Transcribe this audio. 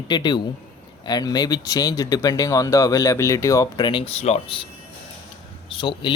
Tentative and may be changed depending on the availability of training slots. So.